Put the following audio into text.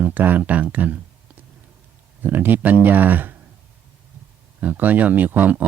กลางต่างกัน ส่วนอธิปัญญา ก็ย่อมมีความ